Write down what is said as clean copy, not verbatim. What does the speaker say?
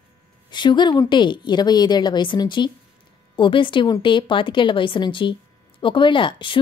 Sugar ఉంటే 25 ఏళ్ల వయసు నుంచి, ఒబేసిటీ ఉంటే 25 ఏళ్ల వయసు నుంచి, ఒకవేళ.